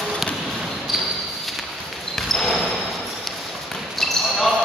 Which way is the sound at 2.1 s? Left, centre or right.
Centre.